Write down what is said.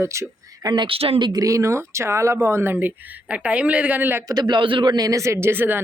And next అండి green చాలా బాగుందండి. నాకు టైం లేదు కానీ లేకపోతే బ్లౌజులు కూడా నేనే సెట్ చేసేదాన్ని.